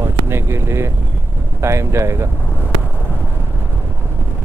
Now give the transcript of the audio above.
पहुंचने के लिए टाइम जाएगा।